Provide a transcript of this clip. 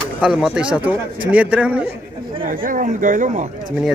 المطيشة 8 دراهم. 8.